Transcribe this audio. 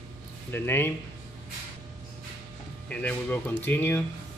The name, and then we go continue.